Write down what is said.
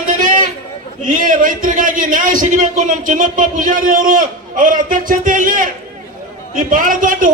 ಈ ರೈತರಿಗಾಗಿ ನ್ಯಾಯ ಸಿಗಬೇಕು. ನಮ್ಮ ಚುನ್ನಪ್ಪ ಪೂಜಾರಿ ಅವರು ಅವರ ಅಧ್ಯಕ್ಷತೆಯಲ್ಲಿ ಈ ಬಹಳ ದೊಡ್ಡ.